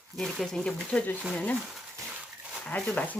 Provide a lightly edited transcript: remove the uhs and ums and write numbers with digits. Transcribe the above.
이제 이렇게 해서 이제 무쳐주시면은 아주 맛있는.